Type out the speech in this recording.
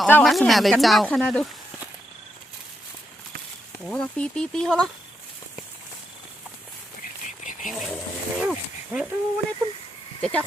ออกนักขนาดเลยเจ้า ขนาดดู โอ้ ตี ตี ตีเขาเหรอ โอ้ ในปุ้น จะ